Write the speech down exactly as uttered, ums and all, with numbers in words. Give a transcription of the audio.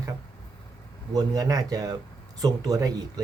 ครับ วัวเนื้อน่าจะทรงตัวได้อีก